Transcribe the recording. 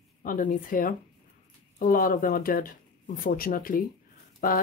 Underneath here, a lot of them are dead, unfortunately. But